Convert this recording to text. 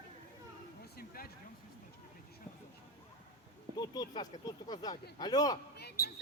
8-5, ждем свисточка. Петь, еще разочек. Тут, тут, Сашка, тут только сзади. Алло!